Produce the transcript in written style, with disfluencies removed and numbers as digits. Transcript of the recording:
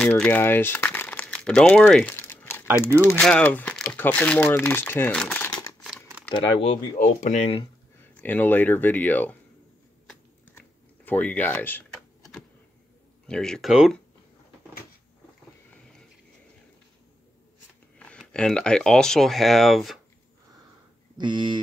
Here, guys. But don't worry, I do have a couple more of these tins that I will be opening in a later video for you guys. There's your code. And I also have the